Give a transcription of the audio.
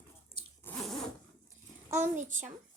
Onun için.